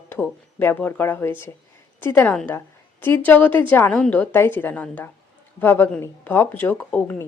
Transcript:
অর্থ ব্যবহার করা হয়েছে। চিতানন্দা, চিৎ জগতের যে আনন্দ তাই চিতানন্দা। ভবাগ্নি, ভব যোগ অগ্নি।